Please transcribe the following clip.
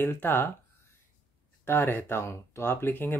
खेलता रहता हूँ। तो आप लिखेंगे।